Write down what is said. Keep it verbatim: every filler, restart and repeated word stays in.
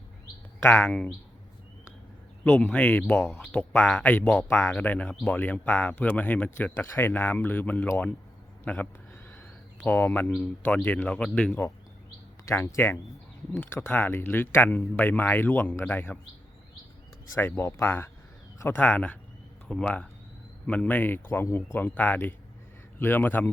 กาง ร่มให้บ่อตกปลาไอ้บ่อปลาก็ได้นะครับ บ่อเลี้ยงปลาเพื่อไม่ให้มันเกิดตะไคร่น้ำหรือมันร้อน นะครับ พอมันตอนเย็นเราก็ดึงออก กลางแจ้ง ก็ท่าเลยหรือกันใบไม้ร่วงก็ได้ครับ ใส่บ่อปลาเข้าท่านะ ผมว่า มันไม่ขวางหูขวางตาดี หรือเอามาทำ